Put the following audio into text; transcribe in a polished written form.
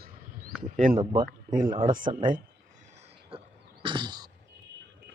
ఏందబ్బా నీళ్ళు ఆడస్తున్నాయి.